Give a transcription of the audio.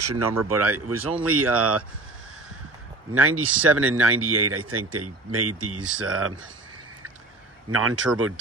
Number, but it was only 97 and 98, I think they made these non-turbo.